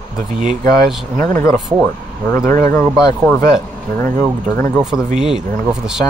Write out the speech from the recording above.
The V8 guys, and they're going to go to Ford. They're going to go buy a Corvette. They're going to go for the V8. They're going to go for the sound.